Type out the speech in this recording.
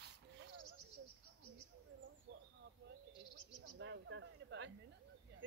You look so calm. You don't realise what hard work it is. When you come back in about a minute, don't you?